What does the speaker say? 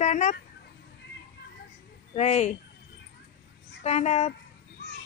Stand up. Ray, stand up.